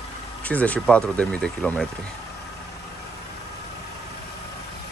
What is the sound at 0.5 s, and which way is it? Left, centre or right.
Speech, centre.